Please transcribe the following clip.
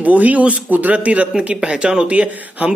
वो ही उस कुदरती रत्न की पहचान होती है। हम।